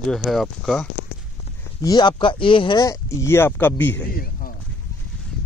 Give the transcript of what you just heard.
जो है आपका, ये आपका ए है, ये आपका बी है। हाँ।